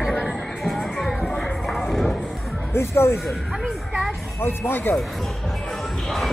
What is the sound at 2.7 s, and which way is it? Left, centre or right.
Speech, left.